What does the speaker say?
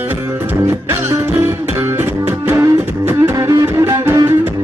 (no speech)